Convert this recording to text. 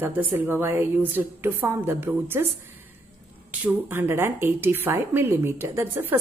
Of the silver wire used to form the brooch is 285 millimeter. That's the first.